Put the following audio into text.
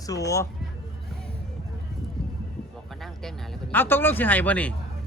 สู บอกว่านั่งแต่งหน้าแล้วก็ เอาตกลงสิให้บ่นี่